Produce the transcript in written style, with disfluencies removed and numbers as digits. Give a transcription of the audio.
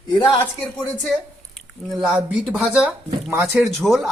এরা আজকের করেছে বিট ভাজা, মাছের ঝোল।